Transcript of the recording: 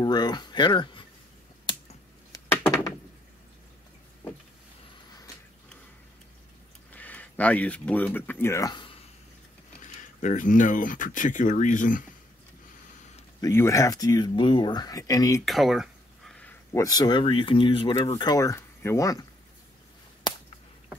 Row header. I use blue, but you know, there's no particular reason that you would have to use blue or any color whatsoever. You can use whatever color you want.